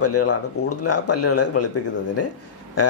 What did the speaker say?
പല്ലുകളാണ് കൂടുതൽ. ആ പല്ലുകളെ വെളുപ്പിക്കുന്നതിന്.